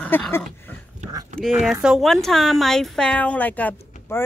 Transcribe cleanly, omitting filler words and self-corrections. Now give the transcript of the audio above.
Yeah, so one time I found like a bird.